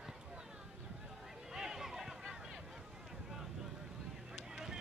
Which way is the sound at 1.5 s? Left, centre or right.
Centre.